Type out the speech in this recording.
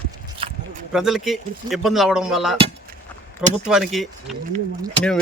ప్రజలకి ఇబ్బందులు అవ్వడం వల్ల ప్రభుత్వానికి మేము.